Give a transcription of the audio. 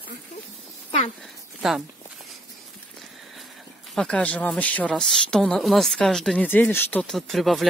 Там. Там. Покажем вам еще раз, что у нас каждую неделю что-то прибавляется.